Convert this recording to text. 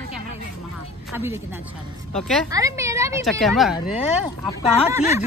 Camera हाँ अभी लेकिन अच्छा है। ओके। अरे मेरा भी। अच्छा कैमरा, अरे आप कहाँ थी?